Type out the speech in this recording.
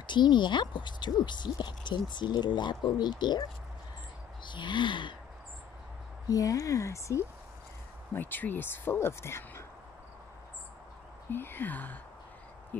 Teeny apples, too. See that teensy little apple right there? Yeah. Yeah, see? My tree is full of them. Yeah.